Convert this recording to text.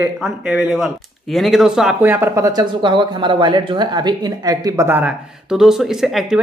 Unavailable. यानी कि दोस्तों आपको यहाँ पर पता चल चुका होगा कि हमारा वॉलेट जो है अभी इनएक्टिव बता रहा है। तो दोस्तों इसे एक्टिवेट।